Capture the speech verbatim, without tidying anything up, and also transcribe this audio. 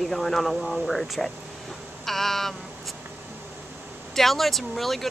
You're going on a long road trip? Um, download some really good